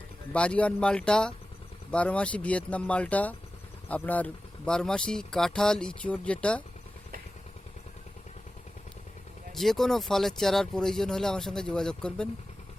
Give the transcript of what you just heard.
বারিওয়ান মালটা, বারোমাসি ভিয়েতনাম মালটা, আপনার বারোমাসি কাঁঠাল, ইঁচড়, যেটা যে কোনো ফলের চারার প্রয়োজন হলে আমার সঙ্গে যোগাযোগ করবেন।